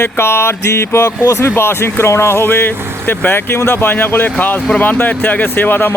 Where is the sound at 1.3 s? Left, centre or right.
Left.